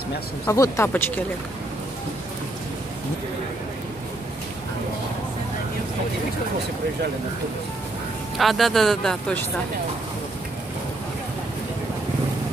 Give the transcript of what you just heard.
А вот тапочки, Олег. А, да, точно.